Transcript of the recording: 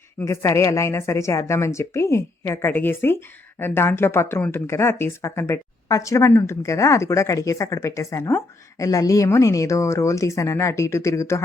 ఇంకా సరే ఎలా అయినా సరే చేద్దామని చెప్పి కడిగేసి దాంట్లో పత్రం ఉంటుంది కదా, అది తీసి పక్కన పెట్టి, పచ్చడి బండి ఉంటుంది కదా, అది కూడా కడిగేసి అక్కడ పెట్టేశాను. లల్లి ఏమో నేను ఏదో రోల్ తీసానని అటు ఇటు తిరుగుతూ.